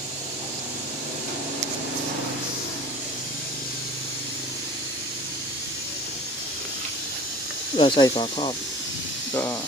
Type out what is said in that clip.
เราใส่ฝาครอบ ก็